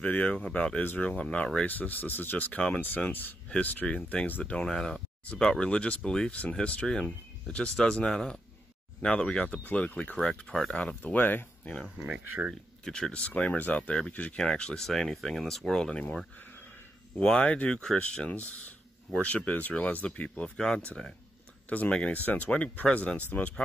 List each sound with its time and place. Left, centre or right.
0.0 s speech: left
3.4 s speech: left
4.6 s speech: centre
9.7 s speech: left
10.1 s speech: centre
11.1 s speech: left
12.8 s speech: centre
17.2 s speech: centre